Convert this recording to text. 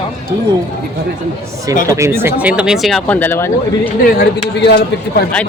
Oo. 115. 115 nga po ang dalawa, no? Hindi, hari binibigyan ng 55. Ay,